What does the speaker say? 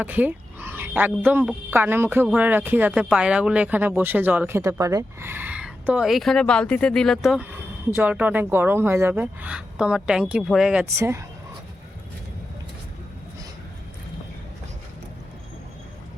রাখি, একদম কানে মুখে ভরে রাখি, যাতে পায়রাগুলো এখানে বসে জল খেতে পারে। তো এইখানে বালতিতে দিলে তো জলটা অনেক গরম হয়ে যাবে। তো আমার ট্যাঙ্কি ভরে গেছে।